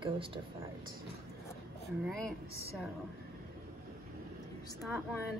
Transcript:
Ghost effect. All right, so here's that one.